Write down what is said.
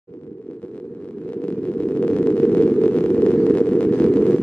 (no speech)